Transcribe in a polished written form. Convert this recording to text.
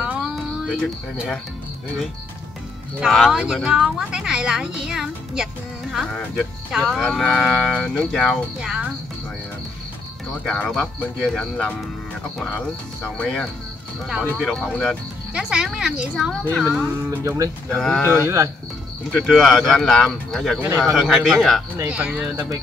Để chứ, đây nè, đi đi. Trời ơi, nhìn ngon quá. Cái này là cái gì anh? Vịt hả? À, vịt. Trời anh nướng chao. Dạ. Rồi có cà rau bắp, bên kia thì anh làm ốc mỡ, xào me, bỏ thêm tí đậu phộng lên. Chắc sáng mấy anh dậy sớm lắm đi hả? Mình dùng đi, giờ cũng trưa dữ rồi. Cũng trưa trưa rồi tụi anh làm, nãy giờ cũng hơn 2 tiếng à. Cái này phần đặc biệt.